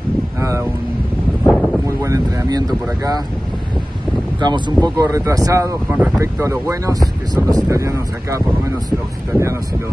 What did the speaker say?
Nada, un muy buen entrenamiento por acá. Estamos un poco retrasados con respecto a los buenos, que son los italianos acá, por lo menos los italianos y los